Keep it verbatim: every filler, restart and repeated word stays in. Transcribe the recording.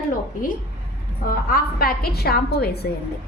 లోకి half packet shampoo వేసేయండి.